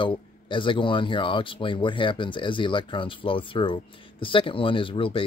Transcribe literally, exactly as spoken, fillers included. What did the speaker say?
So as I go on here, I'll explain what happens as the electrons flow through. The second one is real basic.